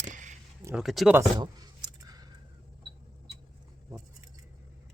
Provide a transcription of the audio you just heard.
이렇게 찍어봤어요.